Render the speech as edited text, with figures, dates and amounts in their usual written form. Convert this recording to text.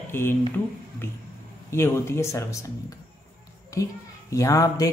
ए into B, ये होती है सर्वसमिका। ठीक, यहाँ आप देख।